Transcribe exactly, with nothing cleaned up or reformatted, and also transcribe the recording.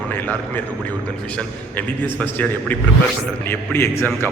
எல்லாருக்குமே இருக்கக்கூடிய ஒரு confusion, MBBS first year எப்படி ப்ரிப்பேர் பண்ணுறது, எப்படி எக்ஸாமுக்கு.